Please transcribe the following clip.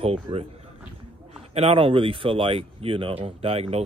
Culprit. And I don't really feel like, you know, diagnosing.